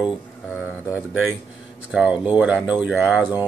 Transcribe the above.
The other day. It's called Lord, I Know Your Eyes Are.